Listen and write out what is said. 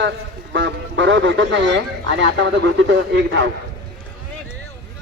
बरोबर भेटत नाहीये आणि आता मात्र घोषित एक धाव.